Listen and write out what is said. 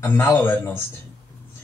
A malovernosť.